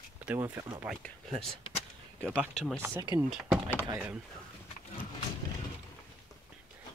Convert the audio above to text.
But they won't fit on my bike. Let's go back to my second bike I own.